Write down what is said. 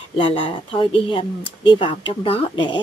Là thôi đi vào trong đó để.